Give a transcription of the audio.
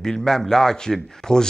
Bilmem lakin.